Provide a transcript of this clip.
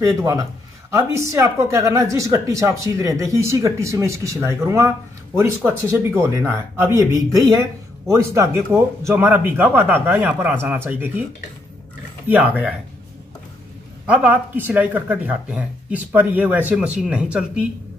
सफेद वाला। अब इससे आपको क्या करना है, जिस गट्टी से आप सील रहे हैं, देखिए इसी गट्टी से मैं इसकी सिलाई करूंगा और इसको अच्छे से भिगो लेना है। अब ये भीग गई है और इस धागे को जो हमारा भीगा हुआ धागा है यहाँ पर आ जाना चाहिए। देखिए ये आ गया है। अब आपकी सिलाई कर कर दिखाते हैं। इस पर ये वैसे मशीन नहीं चलती।